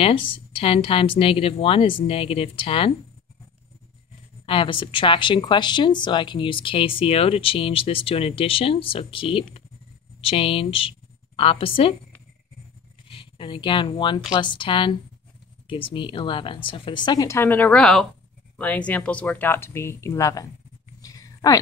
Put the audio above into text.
10 times negative 1 is negative 10. I have a subtraction question, so I can use KCO to change this to an addition. So keep, change, opposite. And again, 1 plus 10 gives me 11. So for the second time in a row, my examples worked out to be 11. All right.